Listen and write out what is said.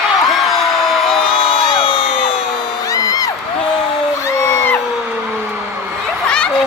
โอ้โห